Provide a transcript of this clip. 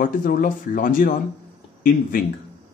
What is the role of longeron in wing?